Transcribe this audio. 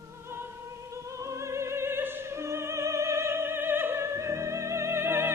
(no speech)